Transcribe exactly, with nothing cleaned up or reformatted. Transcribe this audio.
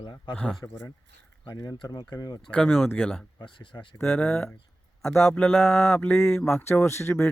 पाच हां. वर्षापर्यंत आणि नंतर मग कमी होत चालला. कमी होत गेला. पाचशे सहाशे तर आता आपल्याला आपली मागच्या वर्षीची भेट.